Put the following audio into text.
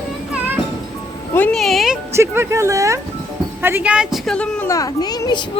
Bu ne? Çık bakalım. Hadi gel çıkalım buna. Neymiş bu?